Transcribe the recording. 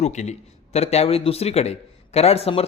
सुरू केली, तर त्यावेळी दुसरीकडे कराड समर्थ.